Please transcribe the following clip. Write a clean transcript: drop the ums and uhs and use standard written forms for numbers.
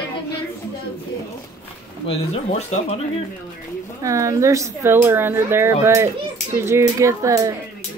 Wait, is there more stuff under here? There's filler under there, but did you get the...